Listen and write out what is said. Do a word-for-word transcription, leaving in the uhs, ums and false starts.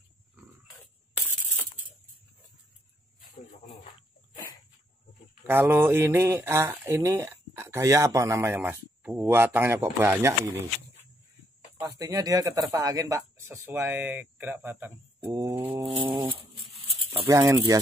Kalau ini ah, ini gaya apa namanya, Mas? Batangnya kok banyak ini. Pastinya dia keterpa angin, Pak, sesuai gerak batang. Oh, tapi angin biasa.